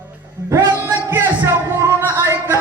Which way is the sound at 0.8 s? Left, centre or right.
Right.